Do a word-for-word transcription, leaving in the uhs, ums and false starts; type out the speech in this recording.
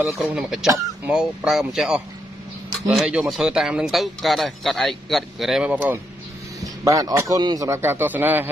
គ្រុសនឹងមកកញ្ចប់មកប្រើមិនចេះអស់ហើយយកមកធ្វើតាមនឹងទៅកើតហើយកើតឯកកើតការ៉េមបងប្អូន។ បាទអរគុណសម្រាប់ការទស្សនា។